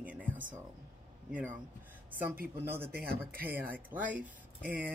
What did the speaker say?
An asshole. You know, some people know that they have a chaotic life and